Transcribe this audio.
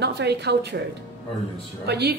Not very cultured. Oh, yes, you are. But you